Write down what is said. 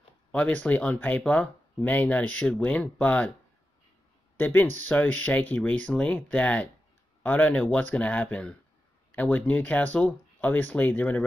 Obviously, on paper, Man United should win, but they've been so shaky recently that I don't know what's going to happen. And with Newcastle, obviously they're in a